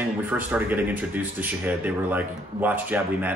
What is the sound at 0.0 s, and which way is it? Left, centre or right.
Speech, centre.